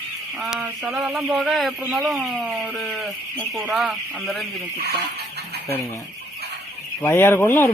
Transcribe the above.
செலவெல்லாம் போக எப்படி இருந்தாலும் ஒரு 30 ரூபா அந்த ரேஞ்சு நிற்கிட்டோம். சரிங்க. வையாறு கோழினா ஒரு.